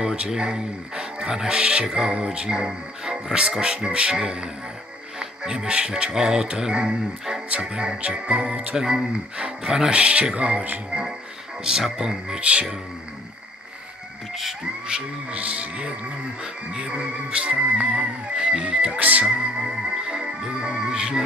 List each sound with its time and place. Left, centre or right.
0.3 s speech: centre
5.2 s music: centre
5.7 s speech: right
8.7 s speech: centre
9.9 s speech: right
11.8 s speech: centre
12.4 s speech: right
14.9 s speech: right
15.3 s speech: right
16.7 s speech: right
18.9 s speech: right
19.3 s speech: centre